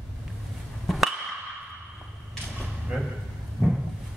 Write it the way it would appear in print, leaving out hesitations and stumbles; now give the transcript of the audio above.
Good.